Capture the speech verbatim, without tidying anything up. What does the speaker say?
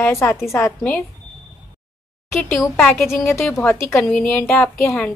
है। साथ ही साथ में की ट्यूब पैकेजिंग है तो ये बहुत ही कन्वीनियंट है आपके हैंड।